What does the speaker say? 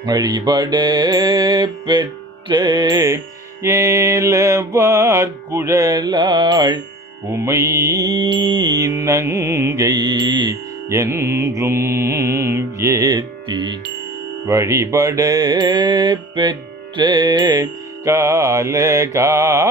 வழிபட பெற்ற ஏலவார் குழலாள் உமை நங்கை என்றும் ஏத்தி வழிபட பெற்ற கால.